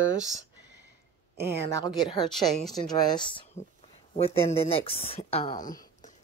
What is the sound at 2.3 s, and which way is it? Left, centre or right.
Speech, centre.